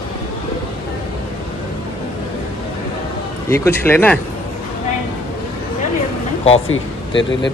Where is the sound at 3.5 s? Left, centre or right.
Centre.